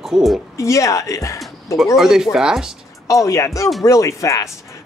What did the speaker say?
Cool. Yeah. But are they fast? Oh yeah, they're really fast.